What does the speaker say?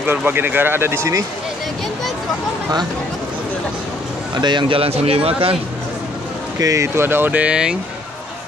Berbagai negara ada di sini. Hah? Ada yang jalan sambil makan. Oke, itu ada odeng.